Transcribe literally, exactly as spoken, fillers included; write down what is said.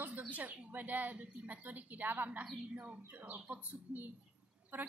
Dost dobře uvede do té metodiky, dávám nahlídnout pod sukni, proč.